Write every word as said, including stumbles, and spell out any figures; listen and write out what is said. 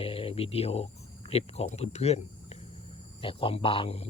วิดีโอคลิปของเพื่อนๆ แต่ความบาง